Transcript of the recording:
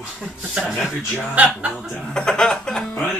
Another job well done. But